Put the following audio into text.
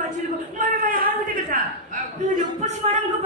ମୁଁ ଭାବେ ଭାଇ, ଆଉ ଗୋଟେ କଥା, ରୂପସୀ ମ୍ୟାଡ଼ାମଙ୍କ।